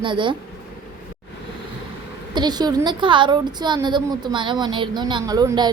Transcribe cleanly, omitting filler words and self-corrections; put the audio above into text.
തൃശ്ശൂരിൽ നിന്ന് കാർ ഓടിച്ച് വന്നത് മുത്തുമാന്റെ മോനായിരുന്നു. ഞങ്ങളും ഉണ്ടായിരുന്നു.